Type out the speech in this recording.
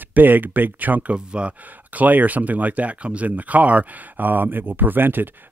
Big chunk of clay or something like that comes in the car, it will prevent it.